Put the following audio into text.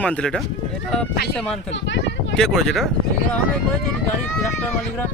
মানছিল এটা? এটা পুলিশে মানতে। কে করেছে এটা? এগুলো আমরাই করেছি, গাড়ি ট্রাক্টর মালিকরা।